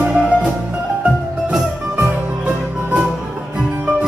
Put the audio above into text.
(no speech)